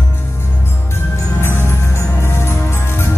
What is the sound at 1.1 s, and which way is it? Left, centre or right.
Music, left.